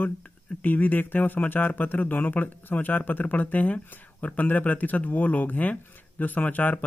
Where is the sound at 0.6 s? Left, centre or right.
Left.